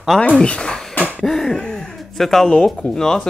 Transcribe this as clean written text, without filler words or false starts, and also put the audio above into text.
Ai! Você tá louco? Nossa,